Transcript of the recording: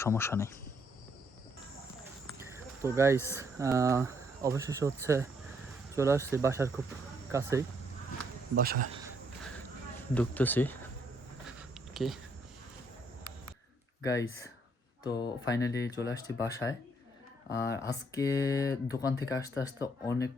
সমস্যা নেই। তো গাইস, অবশেষে হচ্ছে চলে আসছি বাসার খুব কাছেই, বাসায় ঢুকতেছি কি। গাইস, তো ফাইনালি চলে আসছি বাসায়। আর আজকে দোকান থেকে আসতে আসতে অনেক।